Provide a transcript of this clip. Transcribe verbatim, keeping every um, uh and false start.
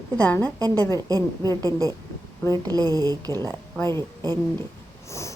ഇതാണ് എന്റെ വീട്ടിന്റെ വീട്ടിലേക്കുള്ള വഴി. എന്റെ.